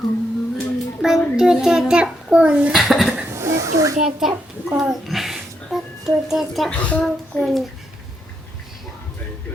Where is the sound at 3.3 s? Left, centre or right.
Right.